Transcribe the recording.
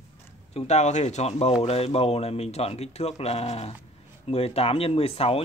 Chúng ta có thể chọn bầu đây, bầu này mình chọn kích thước là 18 x 16.